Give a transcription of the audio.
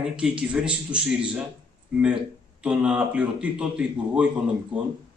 Και η κυβέρνηση του ΣΥΡΙΖΑ με τον αναπληρωτή τότε Υπουργό Οικονομικών,